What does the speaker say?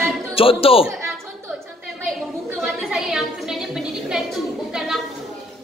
Contoh. Contoh yang baik membuka mata saya yang sebenarnya pendidikan tu bukanlah.